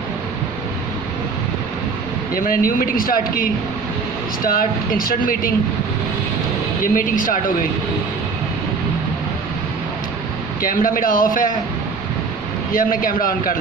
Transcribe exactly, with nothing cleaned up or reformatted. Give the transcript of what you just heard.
ये मैंने new meeting start की, start instant meeting, ये मीटिंग स्टार्ट हो गई। कैमरा मेरा ऑफ है, ये हमने कैमरा ऑन कर।